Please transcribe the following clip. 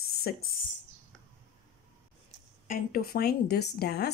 6. And to find this dash,